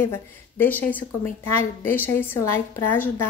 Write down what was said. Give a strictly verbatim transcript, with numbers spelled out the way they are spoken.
Deixa aí seu comentário, deixa aí seu like para ajudar.